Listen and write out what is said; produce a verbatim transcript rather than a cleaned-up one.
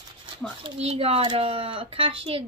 We got uh, Acacia.